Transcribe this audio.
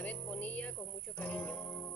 Bonilla con mucho cariño.